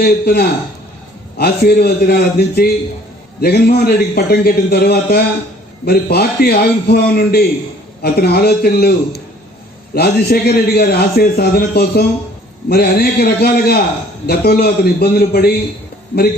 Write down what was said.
ఎత్తున ఆశీర్వచనాలు అందించి జగన్మోహన్ రెడ్డికి పట్టం కట్టిన తర్వాత మరి పార్టీ ఆవిర్భావం నుండి అతని ఆలోచనలు రాజశేఖర రెడ్డి గారి ఆశయ సాధన కోసం మరి అనేక రకాలుగా గతంలో అతను ఇబ్బందులు పడి మరి.